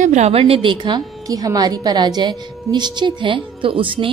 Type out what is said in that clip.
जब रावण ने देखा कि हमारी पराजय निश्चित है तो उसने